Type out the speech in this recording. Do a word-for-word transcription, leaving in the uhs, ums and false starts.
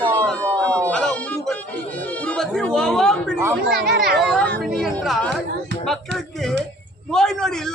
அதான் உருவத்தி உருவத்தி ஓவா பிணி. ஓவா பிணி என்றால் மக்களுக்கு நோய் நொடி.